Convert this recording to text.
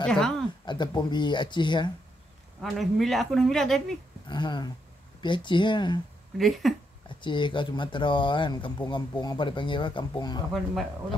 Ataupun pi Aceh ya. Negeri Sembilan, aku Negeri Sembilan tapi. Aha. Pi Aceh ya. Aceh ke Sumatera kan, kampung-kampung apa dia panggil apa? Kampung apa.